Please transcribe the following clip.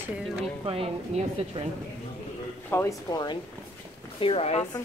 You need to find Neocitran, Polysporin, Clear Eyes.